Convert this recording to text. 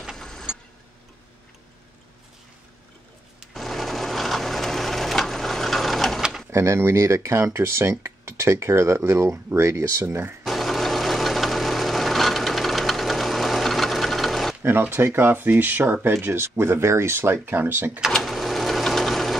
And then we need a countersink to take care of that little radius in there. And I'll take off these sharp edges with a very slight countersink.